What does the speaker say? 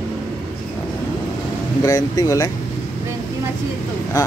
Green tea boleh? Green tea macchiato.